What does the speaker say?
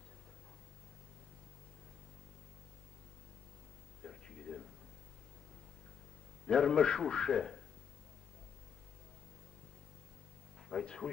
Դեռ չգիտեմ։ Դեռ մշուշ է, բայց հույս։